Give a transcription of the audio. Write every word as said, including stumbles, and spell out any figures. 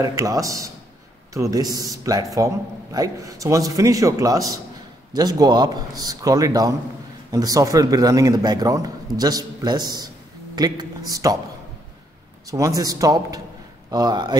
Class through this platform, right? So once you finish your class, just go up, scroll it down, and the software will be running in the background. Just press click stop. So once it's stopped, uh, I